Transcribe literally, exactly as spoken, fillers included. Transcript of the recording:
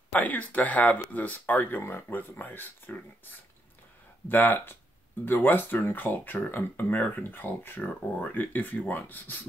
I used to have this argument with my students that the Western culture, American culture, or if you want,